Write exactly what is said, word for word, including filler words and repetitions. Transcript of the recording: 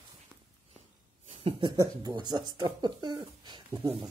Ez borzasztó. Nem.